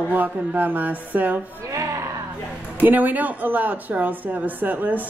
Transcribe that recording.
Walking by Myself. Yeah. You know, we don't allow Charles to have a set list.